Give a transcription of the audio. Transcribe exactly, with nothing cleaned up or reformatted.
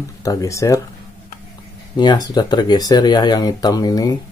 Kita geser. Ini ya sudah tergeser ya yang hitam ini.